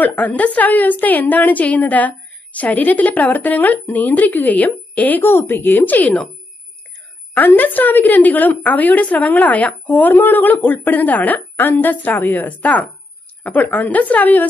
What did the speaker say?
അന്തഃസ്രാവി വ്യവസ്ഥ എന്താണ് ചെയ്യുന്നത്? ശരീരത്തിലെ പ്രവർത്തനങ്ങൾ നിയന്ത്രിക്കുകയും ഏകോപിപ്പിക്കുകയും ചെയ്യുന്നു. അന്തഃസ്രാവി ഗ്രന്ഥികളും അവയുടെ സ്രവങ്ങളായ ഹോർമോണുകളും ഉൾപ്പെടുന്നതാണ് അന്തഃസ്രാവി വ്യവസ്ഥ. അപ്പോൾ അന്തഃസ്രാവി വ്യവസ്ഥ.